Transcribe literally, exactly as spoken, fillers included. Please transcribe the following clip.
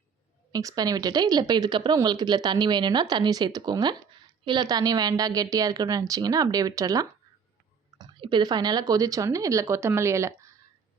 Mix பண்ணி விட்டுட்டு இதில் இப்போ இதுக்கப்புறம் உங்களுக்கு இதில் தண்ணி வேணும்னா தண்ணி சேர்த்துக்கோங்க. இல்லை தண்ணி வேண்டாம், கெட்டியாக இருக்கணும்னு நினச்சிங்கன்னா அப்படியே விட்டுறலாம். இப்போ இது ஃபைனலாக கொதிச்சோடனே இதில் கொத்தமல்லி இலை.